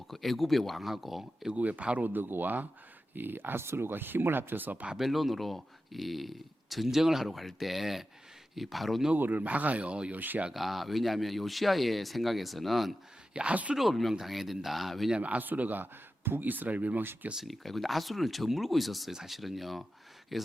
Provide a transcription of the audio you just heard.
그 애굽의 왕하고 애굽의 바로 느고와 이 앗수르가 힘을 합쳐서 바벨론으로 이 전쟁을 하러 갈 때 이 바로 느고를 막아요, 요시야가. 왜냐하면 요시야의 생각에서는 앗수르가 멸망당해야 된다. 왜냐하면 앗수르가 북이스라엘 멸망시켰으니까요. 근데 앗수르는 저물고 있었어요, 사실은요. 그래서